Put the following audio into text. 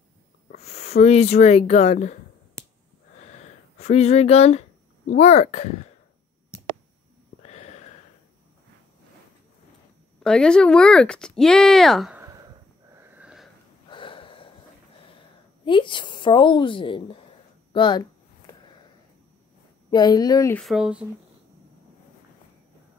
Freeze ray gun. Freeze ray gun, work. I guess it worked. Yeah. He's frozen. God. Yeah, he's literally frozen.